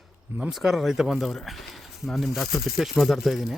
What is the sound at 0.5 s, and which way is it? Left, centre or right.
Speech, centre.